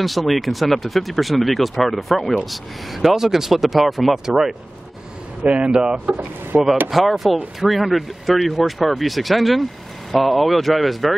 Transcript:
Instantly, it can send up to 50% of the vehicle's power to the front wheels. It also can split the power from left to right. And with a powerful 330 horsepower V6 engine, all-wheel drive is very